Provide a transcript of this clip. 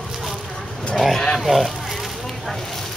Rồi.